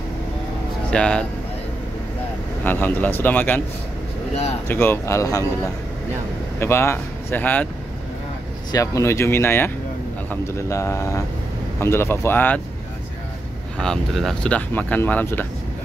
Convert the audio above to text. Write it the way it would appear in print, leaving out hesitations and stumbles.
Sehat. Alhamdulillah. Sudah makan? Sudah. Cukup. Alhamdulillah. Ya Pak, sehat? Siap menuju Mina ya? Alhamdulillah. Alhamdulillah Pak Fuad. Alhamdulillah. Sudah makan malam sudah?